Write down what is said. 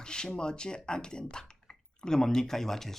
낙심하지 않게 된다. 그러니까 뭡니까? 이와 같이.